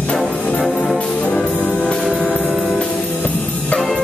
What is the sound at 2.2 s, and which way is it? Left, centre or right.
Music, left.